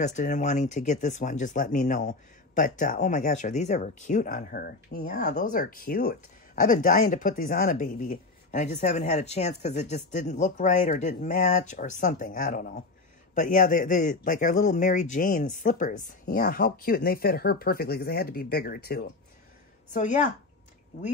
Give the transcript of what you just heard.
Interested in wanting to get this one, just let me know. But, oh my gosh, are these ever cute on her? Yeah, those are cute. I've been dying to put these on a baby, and I just haven't had a chance because it just didn't look right or didn't match or something. I don't know. But yeah, they like our little Mary Jane slippers. Yeah, how cute. And they fit her perfectly because they had to be bigger too. So yeah, we